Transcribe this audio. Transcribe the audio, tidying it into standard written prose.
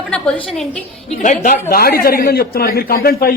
నా పొజిషన్ ఏంటి ఇక్కడ? రైట్, దాడి జరిగిందని చెప్తున్నారు. మీరు కంప్లైంట్ ఫైల్.